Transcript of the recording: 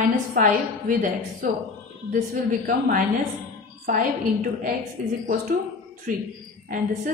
Minus 5 with x. So this will become minus 5 into x is equals to 3, and this is.